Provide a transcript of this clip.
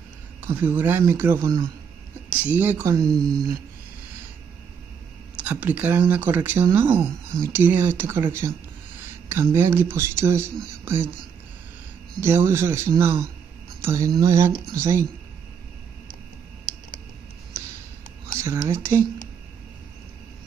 Configurar el micrófono. Sigue con aplicar una corrección, no, omitir esta corrección. Cambiar el dispositivo de audio seleccionado. Entonces no es ahí. Voy a cerrar este.